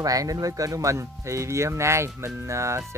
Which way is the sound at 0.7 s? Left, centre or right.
Right.